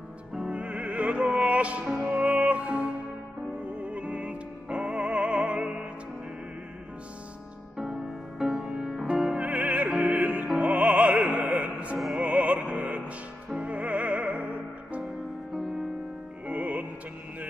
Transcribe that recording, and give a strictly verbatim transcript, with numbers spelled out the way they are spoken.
Der da schwach und alt ist, der in allen Sorgen steckt und